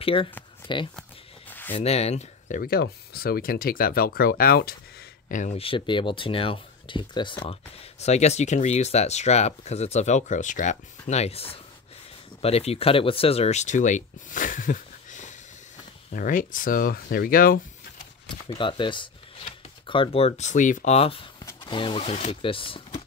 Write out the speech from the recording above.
Here, okay, and then there we go. So we can take that Velcro out, and we should be able to now take this off. So I guess you can reuse that strap because it's a Velcro strap. Nice. But if you cut it with scissors, too late. All right, so there we go. We got this cardboard sleeve off, and we can take this